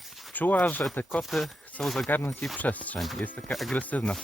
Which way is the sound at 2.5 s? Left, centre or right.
Left.